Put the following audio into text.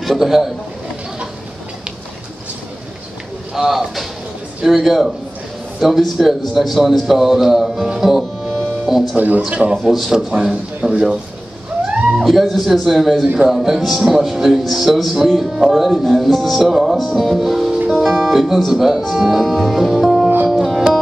What the heck? Here we go. Don't be scared. This next one is called, well, I won't tell you what it's called. We'll just start playing it. Here we go. You guys are seriously an amazing crowd. Thank you so much for being so sweet already, man. This is so awesome. Cleveland's the best, man.